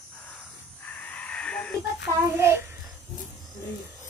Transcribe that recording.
पत्ता है।